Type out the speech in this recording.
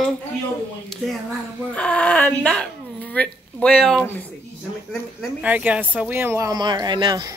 Is that a lot of work? Not well. Let me see. Let me. All right, guys. So we in Walmart right now.